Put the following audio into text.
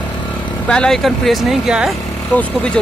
Bell icon press नहीं किया है तो उसको भी।